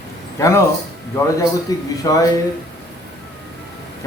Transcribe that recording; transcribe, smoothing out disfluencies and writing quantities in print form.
কেন জড়জাগতিক বিষয়ের?